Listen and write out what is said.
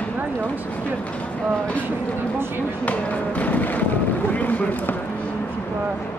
Он все-таки ищет в любом случае типа.